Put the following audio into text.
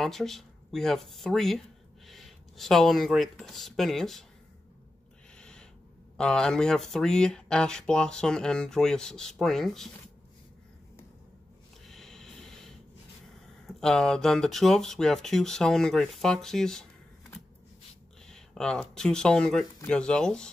Monsters, we have 3 Salamangreat Spinnies, and we have 3 Ash Blossom and Joyous Springs. Then the two ofs, we have 2 Salamangreat Foxies, 2 Salamangreat Gazelles.